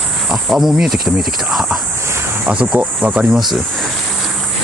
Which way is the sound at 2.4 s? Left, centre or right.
Right.